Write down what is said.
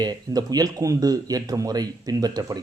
இந்த புயல் கூண்டு ஏற்றும் முறை பின்பற்றப்படுகிறது.